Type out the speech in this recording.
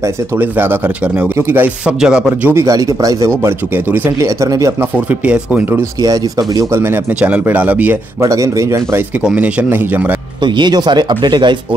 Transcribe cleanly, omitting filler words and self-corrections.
पैसे थोड़े ज्यादा खर्च करने होंगे, क्योंकि गाइस सब जगह पर जो भी गाड़ी के प्राइस है वो बढ़ चुके हैं। तो रिसेंटली एथर ने भी अपना 450S को इंट्रोड्यूस किया है, जिसका वीडियो कल मैंने अपने चैनल पर डाला भी है, but again range and price के कॉम्बिनेशन नहीं जम रहा है। तो ये जो सारे अपडेट है गाइस।